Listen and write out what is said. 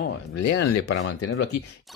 Léanle para mantenerlo aquí.